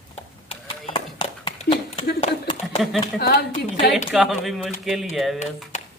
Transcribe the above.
ये काम भी मुश्किल ही है बस।